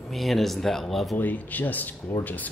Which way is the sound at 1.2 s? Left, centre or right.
Left.